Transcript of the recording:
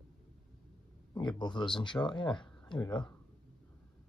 You can get both of those in shot, yeah, here we go.